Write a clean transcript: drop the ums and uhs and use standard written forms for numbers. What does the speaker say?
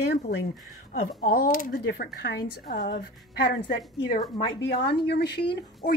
Sampling of all the different kinds of patterns that either might be on your machine or